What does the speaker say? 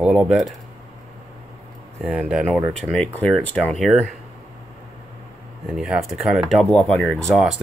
A little bit, and in order to make clearance down here, and you have to kind of double up on your exhaust.